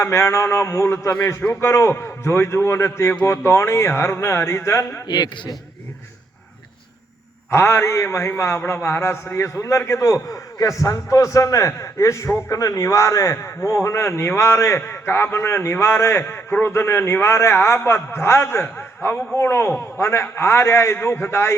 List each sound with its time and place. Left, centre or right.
0.0 s a man's voice: left
5.0 s a man's voice: left
7.5 s a man's voice: left